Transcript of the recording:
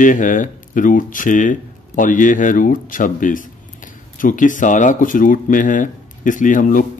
ये है √6 और ये है √26। चूँकि सारा कुछ रूट में है इसलिए हम लोग